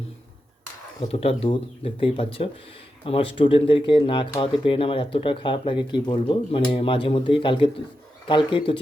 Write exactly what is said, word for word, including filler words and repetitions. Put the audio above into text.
কতটা দুধ দেখতেই পাচ্ছ। আমার স্টুডেন্টদেরকে না খাওয়াতে পেরে না আমার এতটা খারাপ লাগে কি বলবো, মানে মাঝে মধ্যেই কালকে কালকেই তো।